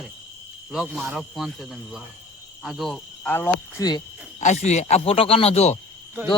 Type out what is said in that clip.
લોક મારો ફોન છે, તમે બાળો. આ જો, આ લોક શું હે? આ શું હે? આ ફોટો કાનો જો. જો.